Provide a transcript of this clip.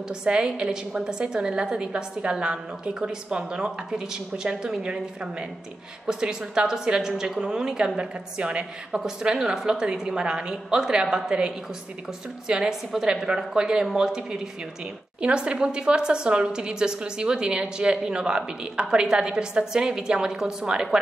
6 e le 56 tonnellate di plastica all'anno, che corrispondono a più di 500 milioni di frammenti. Questo risultato si raggiunge con un'unica imbarcazione, ma costruendo una flotta di trimarani, oltre a abbattere i costi di costruzione, si potrebbero raccogliere molti più rifiuti. I nostri punti forza sono l'utilizzo esclusivo di energie rinnovabili. A parità di prestazione evitiamo di consumare